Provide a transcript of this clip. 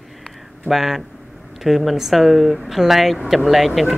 បាទគឺមិនសូវប្លែកចម្លែកនឹង។